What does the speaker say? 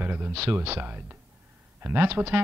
Better than suicide. And that's what's happening.